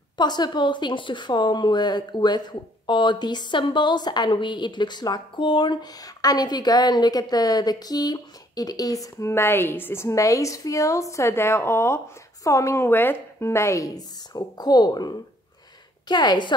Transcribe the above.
Possible things to farm with are these symbols, and it looks like corn. And if you go and look at the key, it is maize. It's maize fields, so they are farming with maize or corn. Okay, so